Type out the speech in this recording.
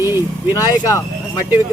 ఈ వినాయక మట్టి.